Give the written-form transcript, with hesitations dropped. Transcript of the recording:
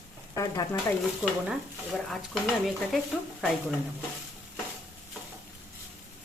আর ঢাকনাটা ইউজ করবো না। এবার আঁচ কমিয়ে আমি এটাকে একটু ফ্রাই করে নেব।